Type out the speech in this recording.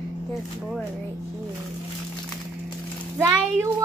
There's more right here. Zaya, you.